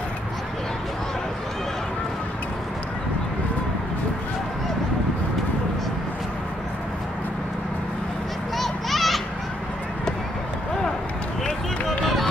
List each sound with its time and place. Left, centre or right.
8.5 s children playing: centre
11.4 s run: left